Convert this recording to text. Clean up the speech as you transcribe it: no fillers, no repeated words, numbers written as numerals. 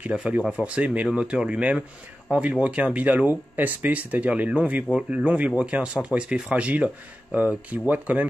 Qu'il a fallu renforcer, mais le moteur lui-même en vilebrequin Bidalot SP, c'est-à-dire les longs vilebrequins 103 SP fragiles, qui wattent quand même.